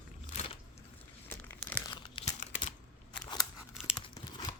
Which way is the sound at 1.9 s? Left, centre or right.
Centre.